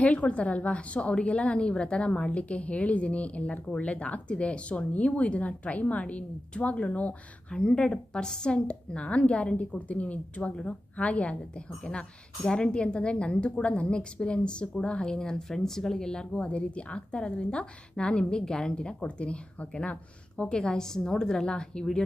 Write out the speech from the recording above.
ಹೇಳ್ಕೊಳ್ತಾರಲ್ವ, so ಅವರಿಗೆಲ್ಲ ನಾನು ಈ ವ್ರತನ ಮಾಡಲಿಕ್ಕೆ ಹೇಳಿದ್ದೀನಿ, ಎಲ್ಲರಿಗೂ ಒಳ್ಳೇದಾಗ್ತಿದೆ. ಸೊ ನೀವು ಇದನ್ನು ಟ್ರೈ ಮಾಡಿ, ನಿಜವಾಗ್ಲೂ 100% ನಾನು ಗ್ಯಾರಂಟಿ ಕೊಡ್ತೀನಿ, ನಿಜವಾಗ್ಲೂ ಹಾಗೆ ಆಗುತ್ತೆ, ಓಕೆನಾ. ಗ್ಯಾರಂಟಿ ಅಂತಂದರೆ ನಂದು ಕೂಡ ನನ್ನ ಎಕ್ಸ್ಪೀರಿಯೆನ್ಸ್ ಕೂಡ ಹಾಗೆ, ನನ್ನ ಫ್ರೆಂಡ್ಸ್ಗಳಿಗೆಲ್ಲರಿಗೂ ಅದೇ ರೀತಿ ಆಗ್ತಾ ಇರೋದ್ರಿಂದ ನಾನು ನಿಮಗೆ ಗ್ಯಾರಂಟಿನ ಕೊಡ್ತೀನಿ, ಓಕೆನಾ. ಓಕೆ ಗಾಯ್ಸ್, ನೋಡಿದ್ರಲ್ಲ ಈ ವಿಡಿಯೋ.